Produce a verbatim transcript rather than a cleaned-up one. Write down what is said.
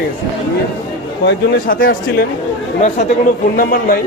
গেছে। উনি কয়েকজনের সাথে আসছিলেন, ওনার সাথে কোনো ফোন নাম্বার নাই।